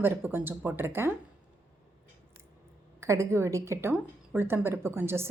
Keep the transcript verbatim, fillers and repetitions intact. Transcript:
பருப்பு கொஞ்சம் போட்டிருக்கேன். கடுகு வெடிக்கட்டும். உளுத்தம்பருப்பு கொஞ்சம்.